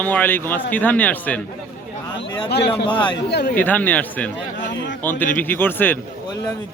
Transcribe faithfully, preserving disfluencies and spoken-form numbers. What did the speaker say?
আসসালামু আলাইকুম। আজ কি ধান নিয়ে আসছেন? কি ধান নিয়ে আসছেন? উনত্রিশ বিক্রি করছেন?